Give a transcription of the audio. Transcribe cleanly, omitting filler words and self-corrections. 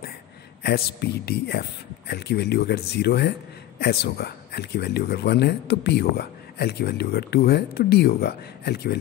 हैं SPDF। L की value अगर 0 है S होगा, L की वैल्यू अगर 1 है तो P होगा, L की वैल्यू अगर 2 है तो D होगा, L की वैल्यू।